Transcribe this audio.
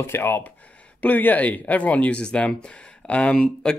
Look it up. Blue Yeti, everyone uses them. A